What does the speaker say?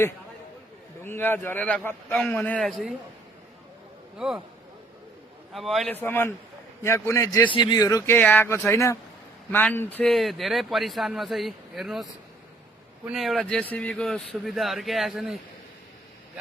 ढुङ्गा झरेर खत्तम बनिरहेछ हो। अब अहिलेसम्म यहाँ कुनै जेसिबीहरू केही आएको छैन। मान्छे धेरै परिसानमा छ। हेर्नुहोस्, कुनै एउटा जेसिबीको सुविधाहरू केही आएको छैन।